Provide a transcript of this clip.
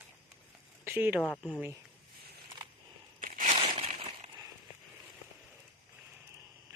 สี่ดอกหมองนี่